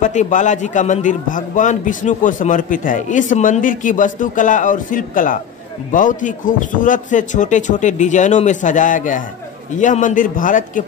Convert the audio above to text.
तिरुपति बालाजी का मंदिर भगवान विष्णु को समर्पित है। इस मंदिर की वास्तुकला और शिल्पकला बहुत ही खूबसूरत से छोटे छोटे डिजाइनों में सजाया गया है। यह मंदिर भारत के